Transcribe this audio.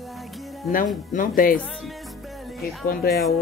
Não desce, porque quando é a